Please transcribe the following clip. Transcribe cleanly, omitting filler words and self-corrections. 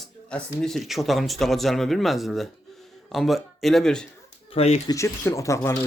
Əslində isə iki otağın üç otağa düzəlmə bir mənzildir. Amma elə bir proyektdir ki, bütün otaqların.